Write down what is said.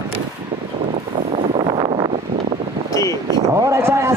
और अच्छा।